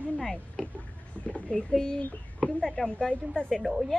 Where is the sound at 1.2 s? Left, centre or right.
Left.